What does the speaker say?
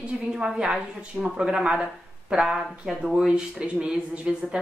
De vir de uma viagem, já tinha uma programada pra daqui a 2, 3 meses, às vezes até.